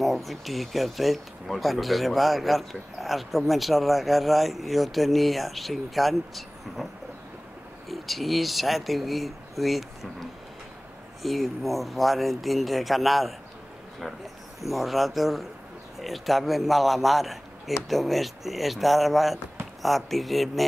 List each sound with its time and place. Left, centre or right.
0.0 s speech: centre
7.9 s speech: centre
11.2 s speech: centre